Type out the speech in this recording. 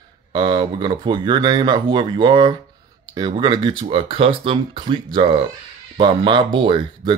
We're going to pull your name out, whoever you are, and we're going to get you a custom cleat job by my boy, the